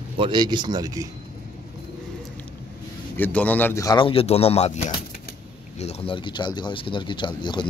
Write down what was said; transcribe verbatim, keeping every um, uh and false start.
और एक इस नर की। ये दोनों नर दिखा रहा हूँ, ये दोनों मादियाँ हैं। ये देखो नर की चाल दिखाओ, इसके नर की चाल देखो।